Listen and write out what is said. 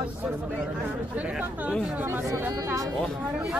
Ó.